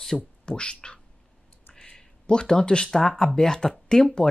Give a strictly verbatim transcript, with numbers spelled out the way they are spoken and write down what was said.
Seu posto. Portanto, está aberta temporariamente.